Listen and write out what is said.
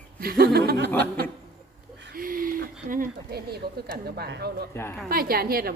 ประเพณีบ่คือกันกับบ้านเฮาเนาะ จ้า พระอาจารย์เทศน์